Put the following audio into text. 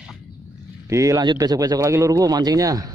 Dilanjut besok-besok lagi lurku mancingnya.